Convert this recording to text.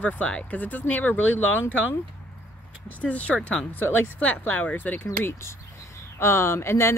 Hoverfly, because it doesn't have a really long tongue. It just has a short tongue, so it likes flat flowers that it can reach. And then